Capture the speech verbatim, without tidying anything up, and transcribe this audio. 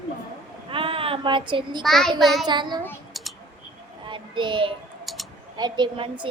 ఆ, మా చెల్లి కొట్టు వేచాలు. అదే అదే మంచి.